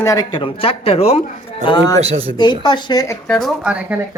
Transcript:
আরেকটা রুম, চারটা রুম। আর এই পাশে আছে এই পাশে একটা রুম আর এখানে একটা।